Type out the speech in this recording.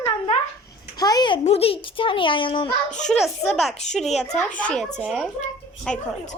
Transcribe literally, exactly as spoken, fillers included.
Da. Hayır, burada iki tane yan yana. Şurası bak, şuraya yatak, şu yatak. Ay, koltuk.